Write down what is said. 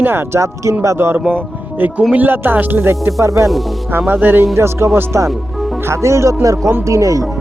না জাত কিংবা ধর্ম। এই কুমিল্লাতে আসলে দেখতে পারবেন আমাদের ইংরেজ কবরস্থান। খাতির যত্নের কমতি নেই।